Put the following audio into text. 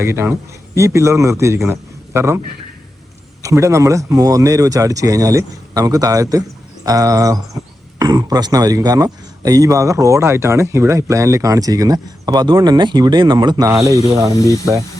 ആക്കിയിട്ടാണ് ഈ പില്ലർ നിർത്തിയിരിക്കുന്നത്. കാരണം ഇവിടെ നമ്മൾ 1.20 ചാടിച്ച് കഴിഞ്ഞാൽ നമുക്ക് താഴത്ത് പ്രശ്നമായിരിക്കും. കാരണം ഈ ഭാഗം റോഡായിട്ടാണ് ഇവിടെ പ്ലാനിൽ കാണിച്ചിരിക്കുന്നത്. അപ്പോൾ അതുകൊണ്ട് തന്നെ ഇവിടെയും നമ്മൾ 4.20 ആണ് ഈ.